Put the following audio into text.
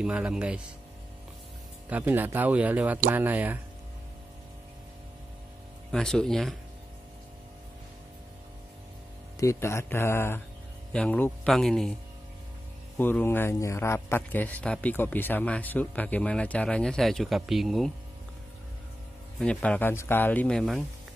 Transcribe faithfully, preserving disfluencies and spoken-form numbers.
Malam guys. Tapi nggak tahu ya lewat mana ya masuknya. Tidak ada yang lubang ini, kurungannya rapat guys, tapi kok bisa masuk, bagaimana caranya saya juga bingung. Menyebalkan sekali memang.